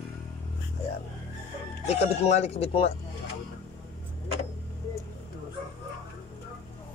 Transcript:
Ayan. Ikabit mo nga, ikabit mo nga.